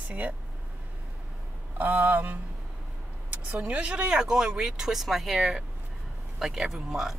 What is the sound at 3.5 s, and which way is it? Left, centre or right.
Speech, right.